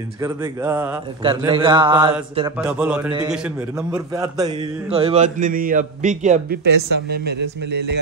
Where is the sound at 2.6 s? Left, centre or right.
Centre.